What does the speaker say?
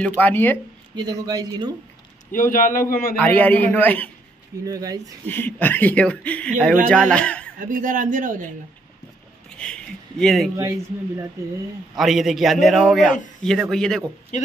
पानी है। ये देखो गाइस, इनो। ये उजाला हुआ। अरे अरे इनो है, इनो है गाइस। ये उजाला। अभी इधर अंधेरा हो जाएगा। ये देखिए गाइस, इसमें मिलाते हैं। और ये देखिए अंधेरा हो गया। ये देखो, ये देखो।